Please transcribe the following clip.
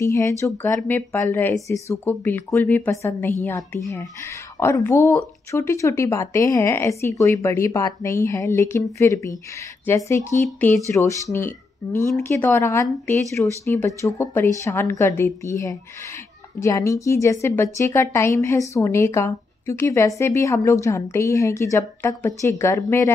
हैं जो गर्भ में पल रहे शिशु को बिल्कुल भी पसंद नहीं आती हैं। और वो छोटी छोटी बातें हैं, ऐसी कोई बड़ी बात नहीं है, लेकिन फिर भी जैसे कि तेज़ रोशनी, नींद के दौरान तेज़ रोशनी बच्चों को परेशान कर देती है। यानी कि जैसे बच्चे का टाइम है सोने का, क्योंकि वैसे भी हम लोग जानते ही हैं कि जब तक बच्चे गर्भ में